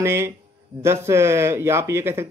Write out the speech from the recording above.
ने 10 या आप ये कह सकते।